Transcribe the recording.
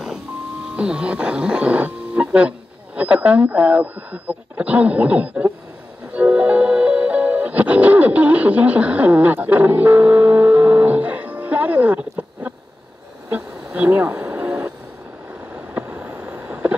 康活动。真的第一时间是很难。奇妙。